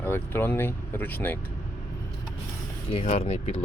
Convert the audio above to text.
Електронний ручник. Такий гарний підлокітник.